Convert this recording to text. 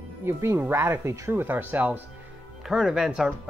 Being radically true with ourselves, current events aren't